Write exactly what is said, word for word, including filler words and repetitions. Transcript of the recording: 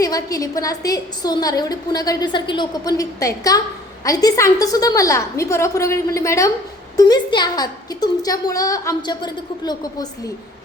सेवा केली, पण आज ते सोनार एवढे पुन्हा गाडगीळसारखे लोक पण विकतायत का? आणि ते सांगतं सुद्धा मला. मी परवा परवा म्हणजे, मॅडम, तुम्हीच ते आहात की तुमच्यामुळं आमच्यापर्यंत खूप लोक पोचली.